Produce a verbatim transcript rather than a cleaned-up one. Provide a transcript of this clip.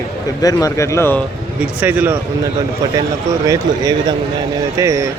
పెబ్బేరు మార్కెట్లో బిగ్ సైజులో ఉన్నటువంటి పొట్టేళ్ళకు రేట్లు ఏ విధంగా ఉన్నాయనేది అయితే.